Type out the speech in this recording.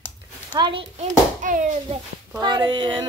Party in the elevator. Party in.